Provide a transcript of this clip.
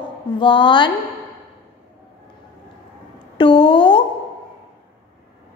1, 2.